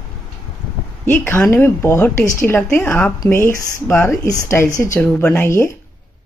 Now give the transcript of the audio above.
ये खाने में बहुत टेस्टी लगते हैं। आप में एक बार इस स्टाइल से ज़रूर बनाइए।